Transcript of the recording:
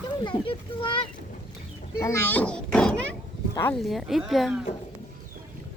Tab liam ib pliag.